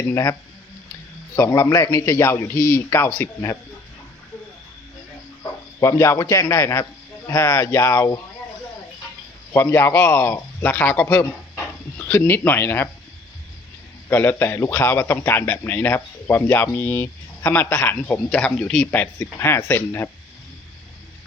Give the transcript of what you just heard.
นะครับ สองลำแรกนี้จะยาวอยู่ที่90นะครับ ความยาวก็แจ้งได้นะครับ ถ้ายาว ความยาวก็ราคาก็เพิ่ม ขึ้นนิดหน่อยนะครับ ก็แล้วแต่ลูกค้าว่าต้องการแบบไหนนะครับ ความยาวมีถ้ามาตรฐานผมจะทำอยู่ที่85เซนนะครับ